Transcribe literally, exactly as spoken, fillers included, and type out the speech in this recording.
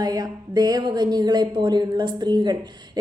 ദേവകന്യകളെ പോലെയുള്ള സ്ത്രീകൾ.